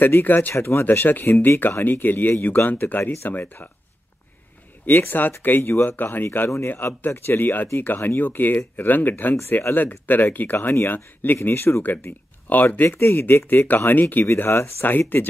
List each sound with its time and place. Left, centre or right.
0.0 s speech: left
3.3 s speech: left
4.8 s speech: left
9.4 s speech: left